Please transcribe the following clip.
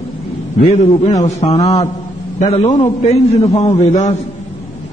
Veda Rupena Avasthanat, that alone obtains in the form of Vedas.